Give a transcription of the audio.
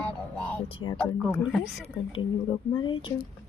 પછી આગળ નીકળીએ. કન્ટિન્યુ વ્લોગમાં રહેજો.